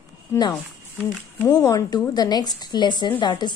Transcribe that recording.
Now, move on to the next lesson, that is